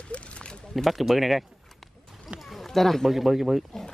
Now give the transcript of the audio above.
Đi bắt chuột bự này coi. Đây nè. Chuột bự, chuột bự, chuột bự.